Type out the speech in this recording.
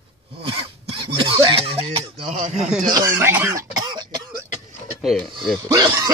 That shit hit, dog. I'm telling you. Here, rip it.